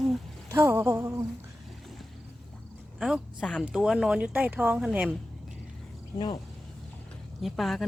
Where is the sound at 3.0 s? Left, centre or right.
Centre.